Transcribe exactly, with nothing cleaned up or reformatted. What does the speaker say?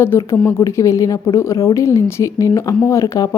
దుర్గమ్మ గుడికి వెళ్ళినప్పుడు రౌడీల నుంచి నిన్ను అమ్మవారు కాపా.